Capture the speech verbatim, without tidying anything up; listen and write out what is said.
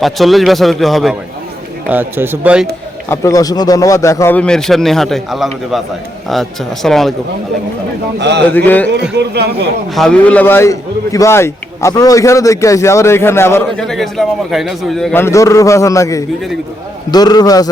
পাঁচচল্লিশ বেচা বিক্রি হবে। আচ্ছা ইউসুফ ভাই, আপনাকে অসংখ্য ধন্যবাদ। দেখা হবে মেরিসার হাটে। আল্লাহ যদি বাঁচায়। আচ্ছা, আসসালামু আলাইকুম। এদিকে হাবিবুল্লাহ ভাই, কি ভাই আপনারা ওইখানে দেখে আসি, আবার এখানে আবার গেছিলাম আমার খাই না। মানে দৌড়ের উপর আছেন নাকি? দৌড়ের উপর আছেন।